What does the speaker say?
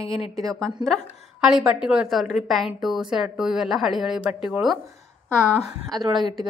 ಏನು ಇಟ್ಟಿದ್ದೇವಪ್ಪ ಅಂತಂದ್ರೆ ಹಳೆ ಬಟ್ಟೆಗಳು ಇರ್ತಾವಲ್ಲ ರೀ, ಪ್ಯಾಂಟು ಶರ್ಟು ಇವೆಲ್ಲ ಹಳೆ ಹಳೆ ಬಟ್ಟೆಗಳು ಅದ್ರೊಳಗೆ ಇಟ್ಟಿದ್ದೇವೆ.